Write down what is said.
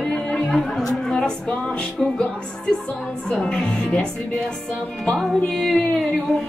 Нараспашку в гости солнца. Я себе сама не верю.